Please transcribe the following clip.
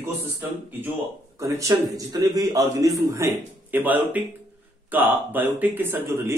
ecosystem की जो connection है, जितने भी ऑर्गेनिज्म हैं, एबायोटिक का बायोटिक के साथ जो